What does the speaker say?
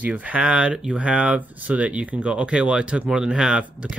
you have, so that you can go, okay, well, I took more than half. The